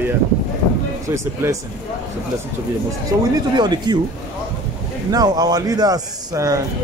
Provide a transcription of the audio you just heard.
Yeah. So it's a blessing. It's a blessing to be a Muslim. So we need to be on the queue. Now our leaders.